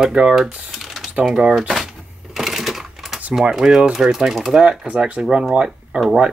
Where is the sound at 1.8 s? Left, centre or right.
Centre.